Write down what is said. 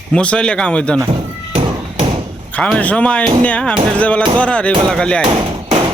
মুসরাইলে কাম হইতো না। খামের সময় এমনি আপনার যে বেলা দরকার এই বেলা খালি আয়।